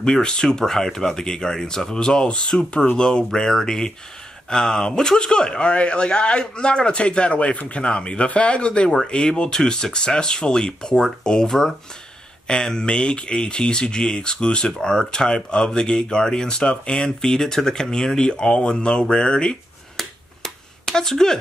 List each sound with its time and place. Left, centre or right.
0.0 s speech: centre
20.8 s speech: centre